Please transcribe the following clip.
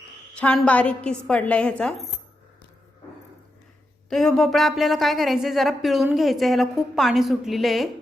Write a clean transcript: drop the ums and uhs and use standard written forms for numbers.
छान बारीक किस पडलाय ह्याचा. तर ह्यो भोपळा आपल्याला काय करायचं आहे, जरा पिळून घ्यायचं आहे. ह्याला खूप पाणी सुटलेलं आहे.